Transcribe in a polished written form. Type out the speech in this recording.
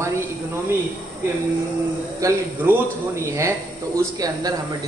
हमारी इकोनॉमी कल ग्रोथ होनी है तो उसके अंदर हमें।